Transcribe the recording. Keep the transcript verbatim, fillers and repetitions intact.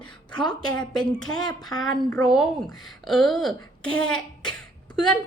เพราะแกเป็นแค่ภารโรง เออ แก เพื่อน